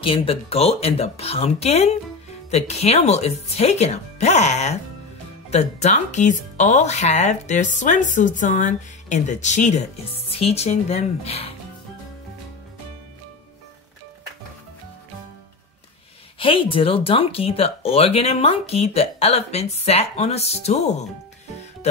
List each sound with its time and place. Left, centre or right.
0.0 s speech: centre
16.3 s speech: centre